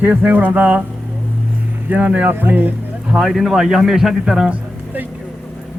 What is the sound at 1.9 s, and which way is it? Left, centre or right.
Speech, right.